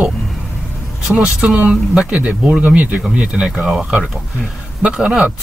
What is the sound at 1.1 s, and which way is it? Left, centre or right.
Speech, centre.